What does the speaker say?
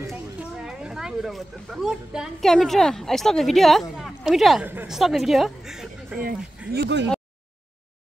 Thank you very much. Good dance. Okay, Amitra, I stop the video. Ah. Amitra, stop the video. Yeah, you go.